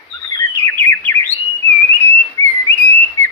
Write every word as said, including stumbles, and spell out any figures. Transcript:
(no speech)